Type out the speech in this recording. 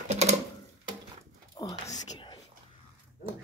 Oh, that's scary.